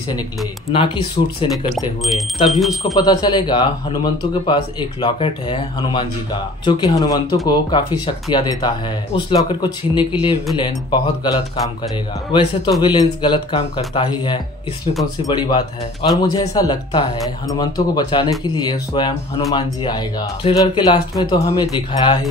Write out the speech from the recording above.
से निकले, ना कि सूट से निकलते हुए। तभी उसको पता चलेगा हनुमंतु के पास एक लॉकेट है हनुमान जी का, जो कि हनुमंतु को काफी शक्तियां देता है। उस लॉकेट को छीनने के लिए विलेन बहुत गलत काम करेगा। वैसे तो विलेन गलत काम करता ही है, इसमें कौन सी बड़ी बात है। और मुझे ऐसा लगता है हनुमंतु को बचाने के लिए स्वयं हनुमान जी आएगा। ट्रेलर के लास्ट में तो हमें दिखाया ही।